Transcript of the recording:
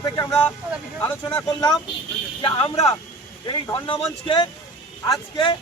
থেকে আমরা আলোচনা করলাম যে আমরা এই ধর্ণা মঞ্চকে আজকে।